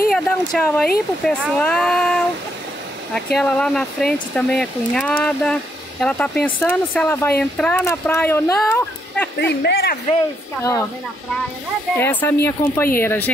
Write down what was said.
Dá um tchau aí pro pessoal. Aquela lá na frente também é cunhada. Ela tá pensando se ela vai entrar na praia ou não. Primeira vez que a Bel vem na praia, né, Bel? Essa é a minha companheira, gente.